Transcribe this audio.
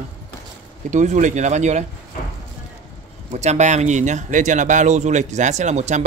Cái túi du lịch này là bao nhiêu đấy? 130.000 nhá. Lên trên là ba lô du lịch giá sẽ là 130.